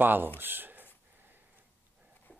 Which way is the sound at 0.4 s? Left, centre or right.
Right.